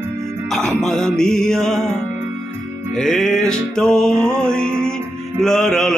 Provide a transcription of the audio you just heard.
Amada mía, estoy. La, la, la.